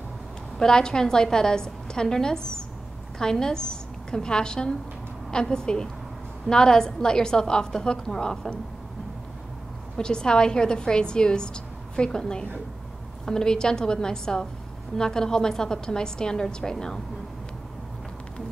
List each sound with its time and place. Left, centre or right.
0.6 s a woman's voice: centre
9.9 s a woman's voice: centre